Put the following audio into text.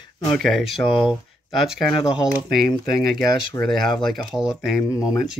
Okay, so that's kind of the Hall of Fame thing, I guess, where they have like a Hall of Fame moments.